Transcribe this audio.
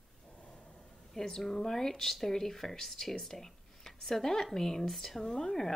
Is March 31st, Tuesday. So that means tomorrow.